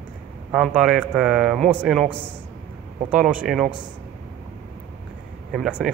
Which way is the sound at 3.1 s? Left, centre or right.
Centre.